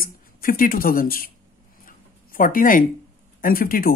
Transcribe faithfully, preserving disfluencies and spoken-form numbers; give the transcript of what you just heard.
fifty-two thousand. forty-nine and fifty-two.